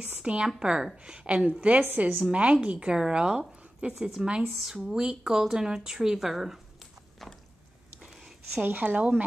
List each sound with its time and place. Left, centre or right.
0.2 s a woman's voice: centre
8.0 s a sound: centre
8.6 s speech: right